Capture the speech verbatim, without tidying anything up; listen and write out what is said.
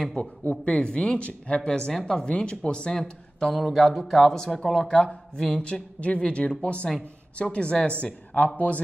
O P vinte representa vinte por cento, então no lugar do K você vai colocar vinte dividido por cem. Se eu quisesse a posição